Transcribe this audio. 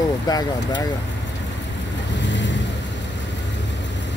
БӀаьга, бӀаьга.